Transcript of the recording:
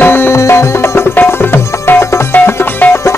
(no speech)